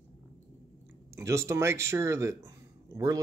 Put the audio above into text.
Just to make sure that we're